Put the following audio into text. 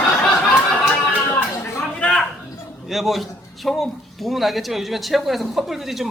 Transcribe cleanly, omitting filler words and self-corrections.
죄송합니다. 예, 뭐 형은 보면 알겠지만 요즘에 체육관에서 커플들이 좀.